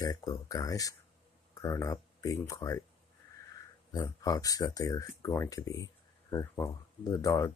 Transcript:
Little guys, grown up, being quite the pups that they are going to be. Or, well, the dog.